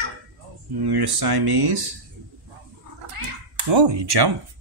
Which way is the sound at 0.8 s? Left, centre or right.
Right.